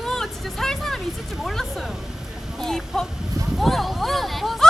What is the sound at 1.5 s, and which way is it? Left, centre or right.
Speech, centre.